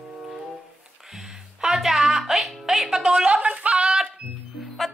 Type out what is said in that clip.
พ่อจ๋าเอ้ยประตูรถมันเปิด